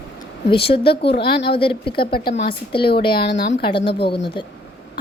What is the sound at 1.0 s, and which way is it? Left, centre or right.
Speech, left.